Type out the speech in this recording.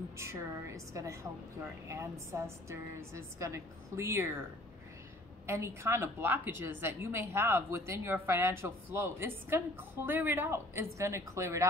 Future. It's going to help your ancestors. It's going to clear any kind of blockages that you may have within your financial flow. It's going to clear it out. It's going to clear it out.